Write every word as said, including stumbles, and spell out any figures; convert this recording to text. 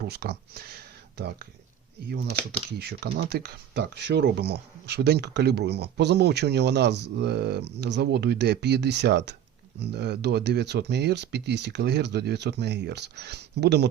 Нагрузка. Так, і у нас отакий ще канатик. Так, що робимо? Швиденько калібруємо. По замовчуванню вона з е, заводу йде п'ятдесят до дев'ятисот мегагерц, п'ятдесят кілогерц до дев'ятисот мегагерц. Будемо.